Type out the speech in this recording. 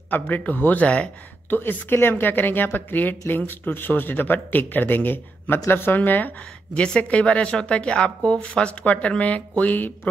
Update हो जाए, तो इसके लिए हम क्या करेंगे, यहाँ पर create links to source data पर टिक कर देंगे। मतलब समझ में आया? जैसे कई बार ऐसा होता है कि आपको फर्स्ट क्वार्टर में कोई